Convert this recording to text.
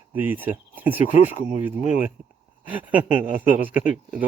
Дивіться, цю кружку ми відмили. А зараз.